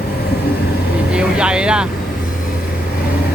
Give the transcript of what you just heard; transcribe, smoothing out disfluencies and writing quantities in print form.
นี่เอวใหญ่นะ